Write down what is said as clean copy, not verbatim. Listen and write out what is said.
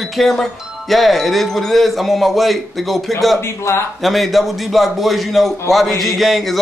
Camera. Yeah, it is what it is. I'm on my way to go pick up D block. I mean, Double D Block boys, you know, YBG gang is.